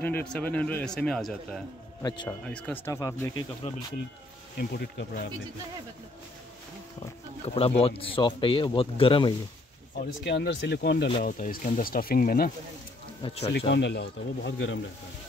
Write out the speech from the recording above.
800 700 ऐसे में आ जाता है। अच्छा। इसका स्टफ आप देखिए, कपड़ा बिल्कुल इम्पोर्टेड कपड़ा है, आप देखिए। कपड़ा बहुत सॉफ्ट है ये, बहुत गर्म है ये। और इसके अंदर सिलिकॉन डला होता है, इसके अंदर स्टफिंग में ना। अच्छा, सिलिकॉन डला होता है, वो बहुत गर्म रहता है।